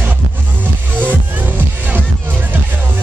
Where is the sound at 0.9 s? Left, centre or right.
Right.